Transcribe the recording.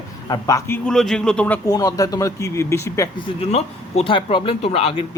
আর বাকিগুলো যেগুলো তোমরা কোন অধ্যায় তোমরা কি বেশি প্র্যাকটিসের জন্য কোথায় প্রবলেম, তোমরা আগের।